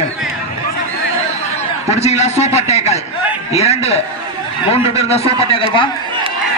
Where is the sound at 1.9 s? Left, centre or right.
Centre.